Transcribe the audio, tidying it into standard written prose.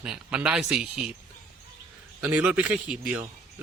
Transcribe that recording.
เนี่ย มันได้ 4 ขีด ตอนนี้ลดไปแค่ขีดเดียว